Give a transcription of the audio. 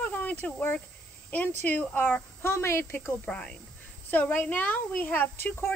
We're going to work into our homemade pickle brine. So right now we have 2 quarts.